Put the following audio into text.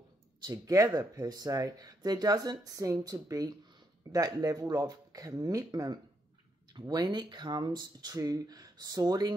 together per se, there doesn't seem to be that level of commitment when it comes to sorting.